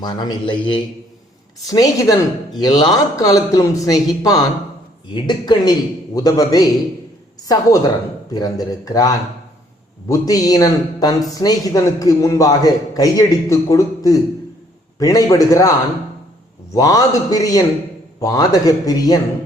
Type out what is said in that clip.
மனமில்லையே. சிநேகிதன் எல்லா காலத்திலும் சிநேகிப்பான், இடுக்கண்ணில் உதவவே சகோதரன் பிறந்திருக்கிறான். புத்தியீனன் தன் சிநேகிதனுக்கு முன்பாக கையடித்து கொடுத்து பிணைபடுகிறான். வாது பிரியன் பாதக பிரியன்.